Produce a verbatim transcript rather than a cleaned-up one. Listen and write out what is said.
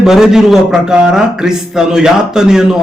ಬರೆದಿರುವ ಪ್ರಕಾರ ಕ್ರಿಸ್ತನು ಯಾತನೆಯನ್ನು.